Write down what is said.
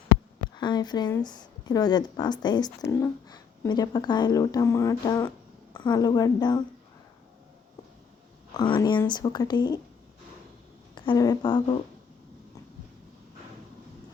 Hi friends, ఈరోజు అయితే pasta చేస్తున్నా. మిరపకాయలు, టమాటా, ఆలుగడ్డ, ఆనియన్స్ ఒకటి, కరివేపాకు.